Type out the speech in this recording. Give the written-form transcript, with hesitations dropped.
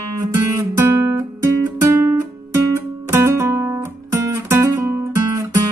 (no speech)